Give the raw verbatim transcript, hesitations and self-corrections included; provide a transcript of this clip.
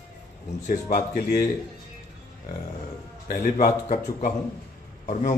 उनसे इस बात के लिए पहले बात कर चुका हूं और मैं।